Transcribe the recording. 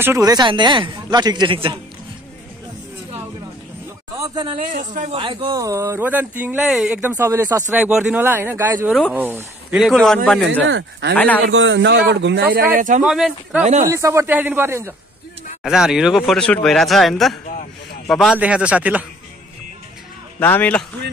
Suit हुँदैछ होइन त यहाँ? ल ठिक छ, ठिक छ। सबजनाले भाइको रोजन थिङलाई एकदम सबैले सब्स्क्राइब गरिदिनु होला हैन गाइजहरू। बिल्कुल गर्नुपर्ने हुन्छ। हामी नगरकोट घुम्न आइरहेका छौँ कमेन्ट र फुल्ली सपोर्ट देखाइदिनु पर्ने हुन्छ। हजुर हिरोको फोटोसुट भइरहेछ हैन त, बबाल देखाएको छ साथी। ल दामी ल।